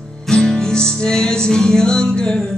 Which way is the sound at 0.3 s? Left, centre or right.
Centre.